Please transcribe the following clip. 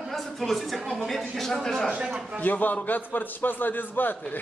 Să folosiți acum momente de șantajare. Eu v-am rugat să participați la dezbatere.